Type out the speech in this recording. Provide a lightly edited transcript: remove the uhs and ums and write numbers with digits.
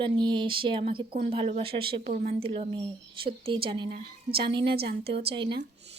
নিয়ে এসে আমাকে কোন ভালোবাসার সে প্রমাণ দিল আমি সত্যিই জানি না, জানতেও চাই না।